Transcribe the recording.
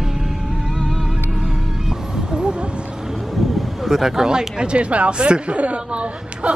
Who that girl? I'm like, I changed my outfit.